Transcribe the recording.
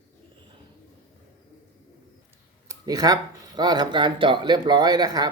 นี่ครับ ก็ทำการเจาะเรียบร้อยนะครับ